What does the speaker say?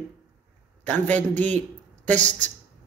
Dann werden die Tests.